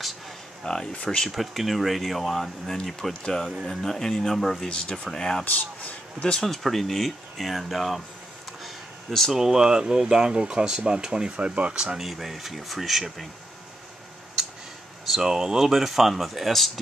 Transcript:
First you put GNU Radio on, and then you put any number of these different apps. But this one's pretty neat, and this little dongle costs about 25 bucks on eBay if you get free shipping. So a little bit of fun with SD.